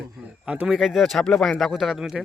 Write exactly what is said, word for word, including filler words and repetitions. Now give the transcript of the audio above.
आणि तुम्ही काही तिथं छापलं पाहिजे, दाखवता का तुम्ही ते?